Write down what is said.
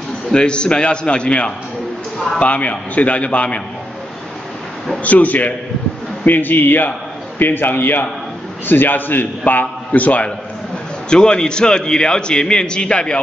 所以4秒加4秒几秒？8秒，所以答案就8秒。数学面积一样，边长一样，4加4 8就出来了。如果你彻底了解面积代表。